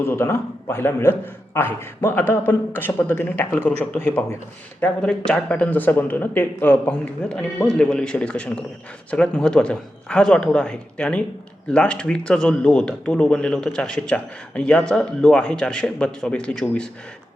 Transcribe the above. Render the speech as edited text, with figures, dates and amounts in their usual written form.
होताना पाहायला मिळत आहे. मग आता आपण कशा पद्धतीने टॅकल करू शकतो हे पाहूयात. त्या अगोदर एक चार्ट पॅटर्न जसं बनतोय ना ते पाहून घेऊयात आणि मग लेवलविषयी डिस्कशन करूयात. सगळ्यात महत्त्वाचं, हा जो आठवडा आहे त्याने लास्ट वीकचा जो लो होता तो लो बनलेला होता 404 आणि याचा लो आहे 432, ऑब्वियसली 24.